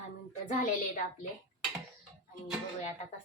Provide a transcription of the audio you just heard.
10 मिनटं झालेले आहेत आपले आणि बघूया आता कसं.